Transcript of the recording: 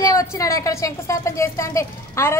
వచ్చినాడు అక్కడ శంకుస్థాపన చేస్తా అంటే ఆ.